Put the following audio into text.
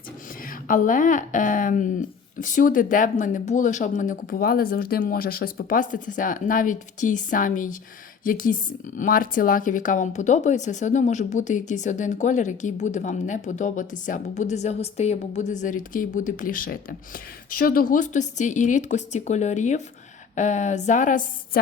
Але всюди, де б ми не були, що б ми не купували, завжди може щось попастися, навіть в тій самій якійсь марці лаків, яка вам подобається, все одно може бути якийсь один колір, який буде вам не подобатися, або буде загустий, або буде зарідкий, буде плішити. Щодо густості і рідкості кольорів, зараз ця